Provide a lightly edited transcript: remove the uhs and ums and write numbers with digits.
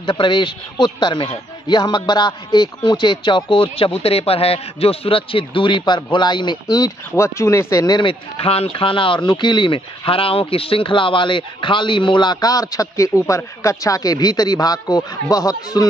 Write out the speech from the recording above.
प्रवेश उत्तर में है। यह मकबरा एक ऊंचे चौकोर चबूतरे पर है जो सुरक्षित दूरी पर भोलाई में ईंट व चूने से निर्मित खान खाना और नुकीली में हराओं की श्रृंखला वाले खाली मोलाकार छत के ऊपर कक्षा के भीतरी भाग को बहुत सुंदर।